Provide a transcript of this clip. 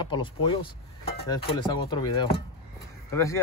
Para los pollos. Ya después les hago otro video. Gracias.